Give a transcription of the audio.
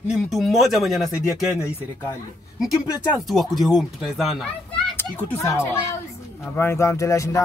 Ni mtu mmoja mwenye anasaidia Kenya hii serikali. Mkimpea chance tu akuje home tutawezana. Iko tu sawa. Hapana, kwa mchelea shindano.